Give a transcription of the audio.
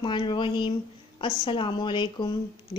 Rahim. Assalamu alaikum.